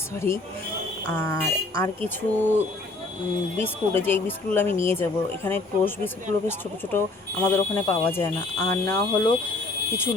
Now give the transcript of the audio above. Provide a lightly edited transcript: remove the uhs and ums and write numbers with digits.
Sorry. আর আর কিছু biscuit, যে এই বিস্কুটগুলো আমি নিয়ে যাব। এখানে টোস্ট বিস্কুটগুলো বেশ ছোটো ছোটো, আমাদের ওখানে পাওয়া যায় না। আর না হলো কিছু।